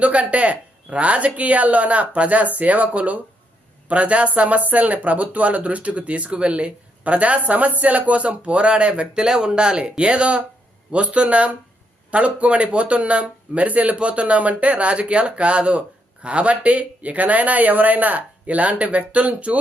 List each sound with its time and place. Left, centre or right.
0.0 s speech: right